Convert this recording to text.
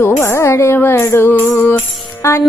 వాడెవడు?